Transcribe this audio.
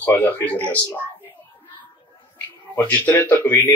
ख्वाजा खिज़र अलैहिस्सलाम। और जितने तकवीनी।